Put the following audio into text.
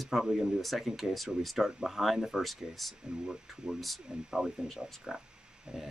Probably going to do a second case where we start behind the first case and work towards and probably finish off his crown.